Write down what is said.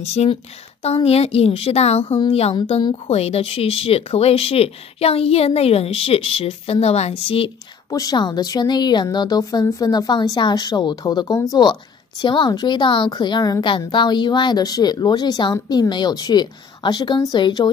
星。当年影视大亨杨登魁的去世，可谓是让业内人士十分的惋惜。不少的圈内人呢，都纷纷的放下手头的工作，前往追悼。可让人感到意外的是，罗志祥并没有去，而是跟随周。